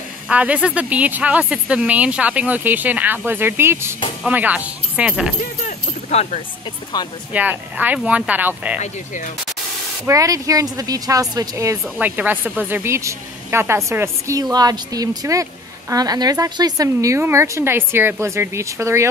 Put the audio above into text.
This is the beach house. It's the main shopping location at Blizzard Beach. Oh my gosh, Santa. Santa. Look at the Converse. It's the Converse. Yeah, I want that outfit. I do too. We're headed here into the beach house, which is like the rest of Blizzard Beach. Got that sort of ski lodge theme to it. And there's actually some new merchandise here at Blizzard Beach for the